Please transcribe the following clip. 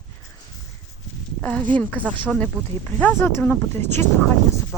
Він казав, що не буде її прив'язувати, вона буде чисто хатня собака.